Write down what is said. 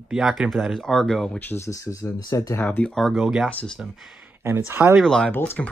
The acronym for that is Argo, which is, this is said to have the Argo gas system. And it's highly reliable. It's